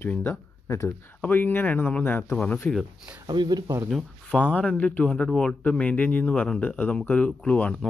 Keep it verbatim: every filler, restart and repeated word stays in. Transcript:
Between the network. അപ്പോൾ ഇങ്ങനെയാണ് നമ്മൾ നേരത്തെ പറഞ്ഞ ഫിഗർ. അപ്പോൾ ഇവർ പറഞ്ഞു ഫാർ എൻഡിൽ two hundred volt maintain ചെയ്യുമെന്ന് പറഞ്ഞിട്ടുണ്ട്. അത് നമുക്കൊരു ക്ലൂ ആണ്.